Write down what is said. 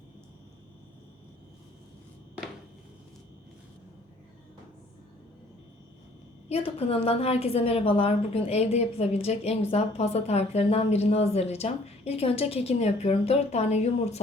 YouTube kanalımdan herkese merhabalar. Bugün evde yapılabilecek en güzel pasta tariflerinden birini hazırlayacağım. İlk önce kekini yapıyorum. 4 tane yumurta.